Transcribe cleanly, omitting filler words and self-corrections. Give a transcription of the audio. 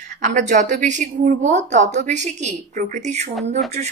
আমরা যত বেশি ঘুরবো তত বেশি কি প্রকৃতির সৌন্দর্য।